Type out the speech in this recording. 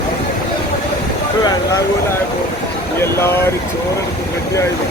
വെള്ളാകൂലായപ്പോ എല്ലാവരും ചോറെടുത്ത് റെഡിയായി.